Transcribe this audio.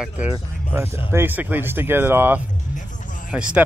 There, but basically just to get it off, I step.